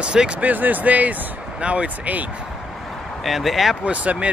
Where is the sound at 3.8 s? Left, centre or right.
Right.